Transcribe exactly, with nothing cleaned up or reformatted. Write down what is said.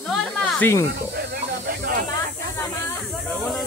Cinco.